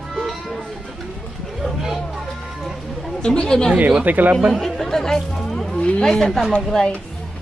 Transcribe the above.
Okay, watay kalaban. Rice ta mag-rice.